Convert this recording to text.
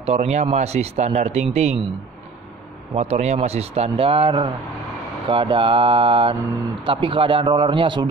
Motornya masih standar ting-ting. Motornya masih standar keadaan, tapi keadaan rollernya sudah.